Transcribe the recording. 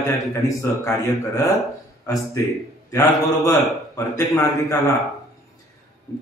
त्या ठिकाणी सहकार्य करत असते. त्याचबरोबर प्रत्येक नागरिकाला.